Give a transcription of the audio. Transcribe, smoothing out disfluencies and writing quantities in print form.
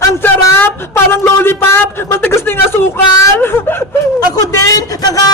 Ang sarap! Parang lollipop! Matigas na yung asukal! Ako din!